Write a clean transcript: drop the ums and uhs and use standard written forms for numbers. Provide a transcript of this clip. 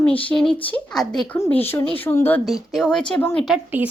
মিশিয়ে নিচ্ছি। আর দেখুন ভীষণই সুন্দর দেখতেও হয়েছে এবং এটা টেস্ট।